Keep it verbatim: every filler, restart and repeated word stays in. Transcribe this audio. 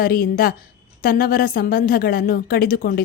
ತನ್ನವರ ಸಂಬಂಧಗಳನ್ನು ಕಡಿದುಕೊಂಡಿದ್ದರು.